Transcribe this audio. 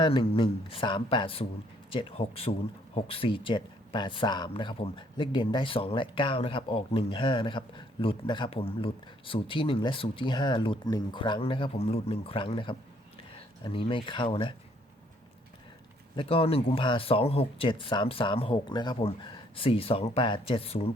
511 380 760 647 83 นะครับผมเลขเด่นได้ 2 และ 9 นะครับ ออก 15 นะครับ หลุดนะครับผมหลุดสูตรที่ 1 และสูตรที่ 5 หลุด 1 ครั้งนะครับผมหลุด 1 ครั้งนะครับ อันนี้ไม่เข้านะ แล้วก็ 1 กุมภา267 336 นะครับผม 428 70